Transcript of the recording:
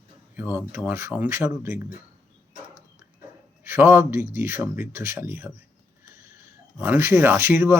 এবং তোমার সংসারও দেখবে সব দিক দিয়ে সমৃদ্ধশালী হবে। মানুষের আশীর্বাদ।